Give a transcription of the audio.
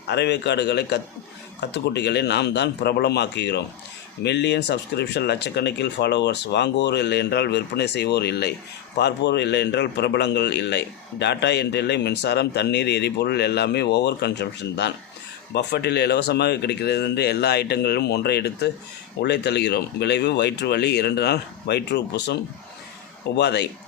அரைவேக்காடுகளை, கத்துக்குட்டிகளை நாம் தான் பிரபலமாக்குகிறோம். Million subscription, லட்சக்கணக்கில் ஃபாலோவர்ஸ். வாங்குவோர் இல்லை என்றால் விற்பனை செய்வோர் இல்லை. பார்ப்போர் இல்லை என்றால் பிரபலங்கள் இல்லை. டாட்டா என்றில்லை, மின்சாரம், தண்ணீர், எரிபொருள் எல்லாமே ஓவர் கன்சம்ஷன் தான். பஃபட்டில் இலவசமாக கிடைக்கிறது என்று எல்லா ஐட்டங்களிலும் ஒன்றை எடுத்து உள்ளே தள்ளுகிறோம். விளைவு வயிற்று வலி, 2 நாள் வயிற்று உப்புசம், உபாதை.